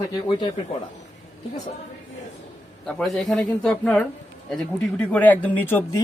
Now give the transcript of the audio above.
থাকে ওই টাইপের করা, ঠিক আছে। তারপরে যে এখানে কিন্তু আপনার এই যে গুটি গুটি করে একদম নিচ অব্দি।